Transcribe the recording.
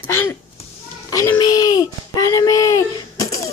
Enemy! Enemy!